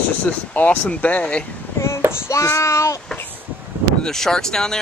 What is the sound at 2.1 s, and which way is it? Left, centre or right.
Speech, left.